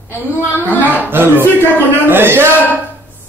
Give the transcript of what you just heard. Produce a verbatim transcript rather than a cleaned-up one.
Ɛnu ano. Hello. Fi kɛ kɔnya no. Ɛyɛ.